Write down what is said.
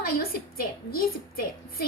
อายุ 17 27